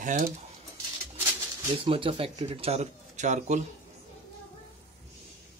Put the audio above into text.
Have this much of activated charcoal.